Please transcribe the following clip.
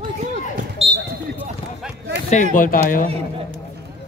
Same ball tayo.